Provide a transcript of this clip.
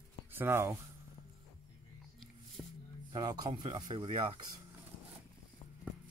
So now, how confident I feel with the axe.